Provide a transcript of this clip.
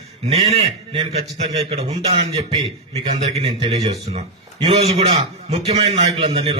నేను ఖచ్చితంగా ఇక్కడ ఉంటానని చెప్పి మీకు అందరికీ నేను తెలియజేస్తున్నా. ఈ రోజు కూడా ముఖ్యమైన నాయకులందరినీ.